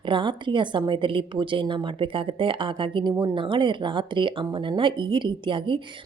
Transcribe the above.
ರಾತ್ರಿಯ ಸಮಯದಲ್ಲಿ ಪೂಜೆಯನ್ನು ಮಾಡಬೇಕಾಗತ್ತೆ. ಹಾಗಾಗಿ ನೀವು ನಾಳೆ ರಾತ್ರಿ ಅಮ್ಮನನ್ನು ಈ ರೀತಿಯಾಗಿ